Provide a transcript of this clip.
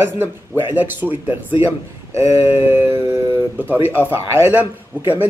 الوزن وعلاج سوء التغذية بطريقة فعاله، وكمان.